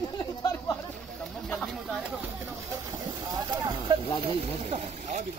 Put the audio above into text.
हाँ, राधा इधर।